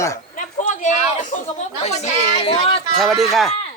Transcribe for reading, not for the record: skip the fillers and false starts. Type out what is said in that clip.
น้ำโคกเองน้ำโคกกับ ไปซื้อเอง สวัสดีค่ะ